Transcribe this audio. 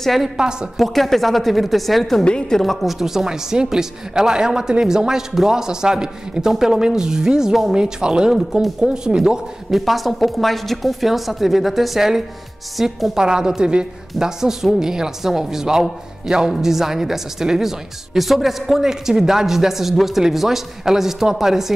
TCL passa, porque apesar da TV da TCL também ter uma construção mais simples, ela é uma televisão mais grossa, sabe? Então, pelo menos visualmente falando, como consumidor, me passa um pouco mais de confiança a TV da TCL se comparado à TV da Samsung em relação ao visual e ao design dessas televisões. E sobre as conectividades dessas duas televisões, elas estão aparecendo